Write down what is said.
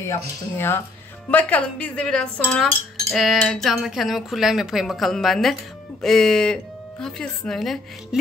Yaptın ya. Bakalım biz de biraz sonra Can'la kendime kurlem yapayım bakalım ben de. Ne yapıyorsun öyle?